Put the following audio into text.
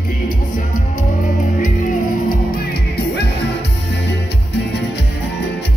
Y gózalo bonito. ¡Uepa!